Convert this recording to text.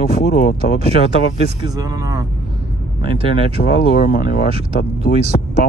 Furou. Já tava pesquisando na internet o valor, mano. Eu acho que tá 2 pau.